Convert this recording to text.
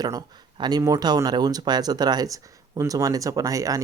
मित्रांनो. आणि मोठा होणार आहे, उंच पायाचा तर आहेच, उंच मानेचा पण आहे. आणि.